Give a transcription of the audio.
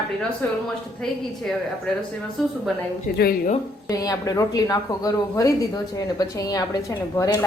આપણી રસોઈ ઓલમોસ્ટ થઈ ગઈ છે. હવે આપણે રસોઈમાં શું શું બનાવ્યું છે જોઈ લ્યો. અહીંયા આપણે રોટલીનો આખો ગરવો ભરી દીધો છે અને પછી અહીંયા આપણે છે ને ભરેલા.